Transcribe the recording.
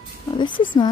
Oh, this is nice.